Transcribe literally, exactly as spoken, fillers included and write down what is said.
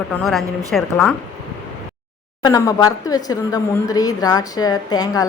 ஒரு அஞ்சு நிமிஷம் இருக்கலாம். இப்போ நம்ம வறுத்து வச்சுருந்த முந்திரி, திராட்சை, தேங்காய்.